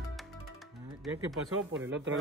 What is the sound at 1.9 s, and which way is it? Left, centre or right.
Speech, right.